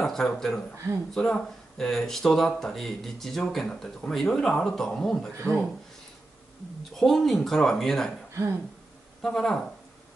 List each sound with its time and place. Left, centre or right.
0.0 s speech: centre
7.0 s speech: centre
8.3 s speech: right
9.2 s speech: centre